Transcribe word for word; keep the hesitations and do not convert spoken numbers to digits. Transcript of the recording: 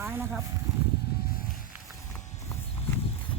นะครับ